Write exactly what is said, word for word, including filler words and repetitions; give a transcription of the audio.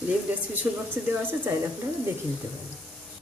Link description বক্সে দেওয়া আছে, চাইলে আপনারা দেখে নিতে পারেন।